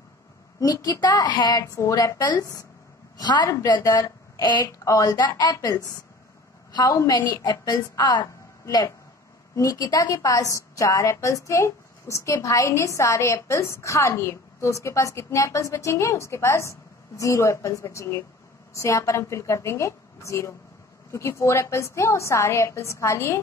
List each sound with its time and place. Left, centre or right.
0.6 s a woman's voice: left
1.6 s a woman's voice: left
3.2 s a woman's voice: left
3.6 s a woman's voice: left
7.1 s a woman's voice: left